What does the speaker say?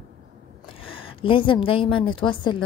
لازم دايما نتوسل.